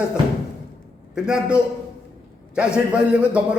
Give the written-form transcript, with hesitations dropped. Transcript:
చేస్తారు. 302 charge sheet file చేయకపోతే 90.